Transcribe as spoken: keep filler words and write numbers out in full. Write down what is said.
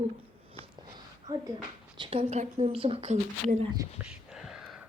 Hadi çıkan kartlarımıza bakalım neler çıkmış.